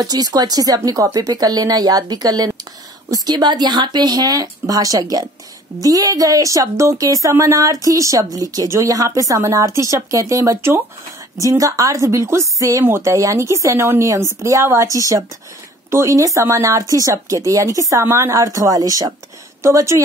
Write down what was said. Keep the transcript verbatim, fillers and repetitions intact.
बच्चों इसको अच्छे से अपनी कॉपी पे कर लेना, याद भी कर लेना। उसके बाद यहाँ पे है भाषा ज्ञान। दिए गए शब्दों के समानार्थी शब्द लिखिए। जो यहाँ पे समानार्थी शब्द कहते हैं बच्चों, जिनका अर्थ बिल्कुल सेम होता है, यानी कि सिनोनिम्स, पर्यायवाची शब्द, तो इन्हें समानार्थी शब्द कहते हैं, यानी कि समान अर्थ वाले शब्द। तो बच्चों।